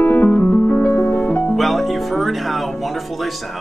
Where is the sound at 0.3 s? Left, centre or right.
Left.